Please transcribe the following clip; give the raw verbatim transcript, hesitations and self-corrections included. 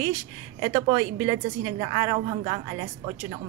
Ito po ay ibilad sa sinag ng araw hanggang alas otso ng umaga.